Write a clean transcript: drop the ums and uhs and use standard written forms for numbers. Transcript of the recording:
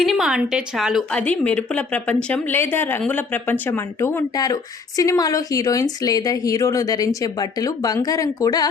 Cinema అంటే చాలు అది మెరుపుల ప్రపంచం లేదా రంగుల ప్రపంచం అంటూ ఉంటారు. సినిమాలో హీరోయిన్స్ లేదా హీరోలు ధరించే బట్టలు, బంగారం కూడా.